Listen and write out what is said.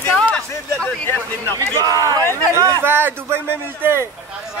भाई दुबई में मिलते।